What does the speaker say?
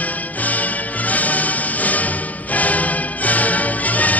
(no speech)